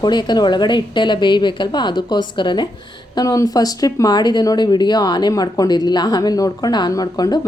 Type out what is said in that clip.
ಯಾಕಂದರೆ ಒಳಗಡೆ ಹಿಟ್ಟೆಲ್ಲ ಬೇಯಬೇಕಲ್ವ, ಅದಕ್ಕೋಸ್ಕರನೇ ನಾನು ಒಂದು ಫಸ್ಟ್ ಟ್ರಿಪ್ ಮಾಡಿದೆ ನೋಡಿ, ವಿಡಿಯೋ ಆನೇ ಮಾಡ್ಕೊಂಡಿರಲಿಲ್ಲ. ಆಮೇಲೆ ನೋಡ್ಕೊಂಡು ಆನ್ ಮಾಡಿಕೊಂಡು.